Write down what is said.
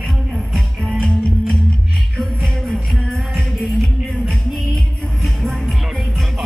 เข้าใจว่าเธอได้ยินเรื่องแบบนี้ทุกๆวัน หลุดต้องถอ